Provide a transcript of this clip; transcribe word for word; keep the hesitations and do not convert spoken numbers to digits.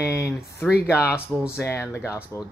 Three Gospels and the Gospel of